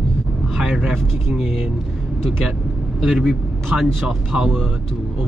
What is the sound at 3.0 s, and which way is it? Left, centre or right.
Speech, centre.